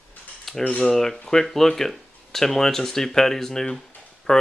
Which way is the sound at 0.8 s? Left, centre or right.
Centre.